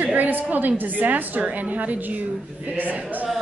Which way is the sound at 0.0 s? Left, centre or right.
Right.